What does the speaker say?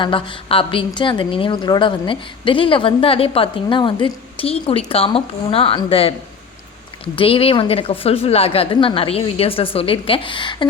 அப்படின்ட்டு அந்த நினைவுகளோடு வந்து வெளியில் வந்தாலே பார்த்திங்கன்னா வந்து டீ குடிக்காமல் போனால் அந்த டேவே வந்து எனக்கு ஃபுல்ஃபில் ஆகாதுன்னு நான் நிறைய வீடியோஸில் சொல்லியிருக்கேன்.